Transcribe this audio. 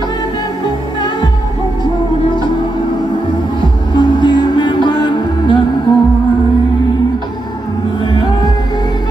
Em cũng đã lâu không trao điều gì, còn tim em vẫn đơn côi. Người ơi.